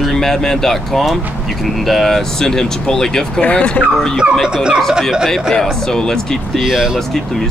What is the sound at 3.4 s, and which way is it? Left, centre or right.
Speech, left.